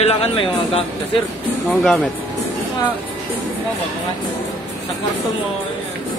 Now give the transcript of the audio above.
Kailangan may mga gamit ka, sir. Anong gamit? Mga sa kwarto mo. Ayan.